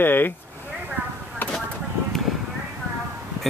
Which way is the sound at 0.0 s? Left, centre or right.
Left.